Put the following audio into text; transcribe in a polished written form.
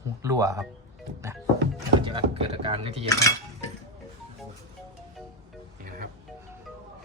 รั่วครับ นะมันจะเกิดอาการในที่เห็นนะครับ นี่นะครับ